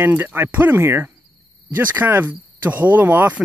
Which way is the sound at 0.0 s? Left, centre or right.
Right.